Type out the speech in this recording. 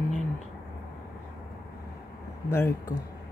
Yan. Barko.